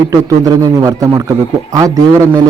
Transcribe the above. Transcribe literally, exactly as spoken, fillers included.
Night ಹೊತ್ತು ಅಂದ್ರೆ ನೀವು ಅರ್ಥ ಮಾಡ್ಕೋಬೇಕು. ಆ ದೇವರ ಮೇಲೆ.